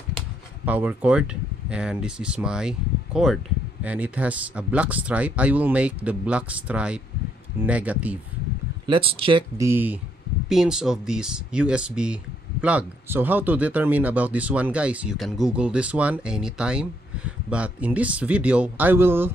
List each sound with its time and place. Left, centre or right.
0.7 s speech: centre
8.8 s speech: right